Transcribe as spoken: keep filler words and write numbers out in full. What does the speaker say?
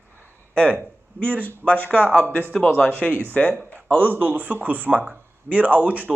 Evet, bir başka abdesti bozan şey ise ağız dolusu kusmak. Bir avuç